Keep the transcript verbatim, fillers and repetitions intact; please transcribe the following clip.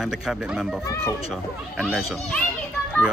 I'm the Cabinet Member for Culture and Leisure. We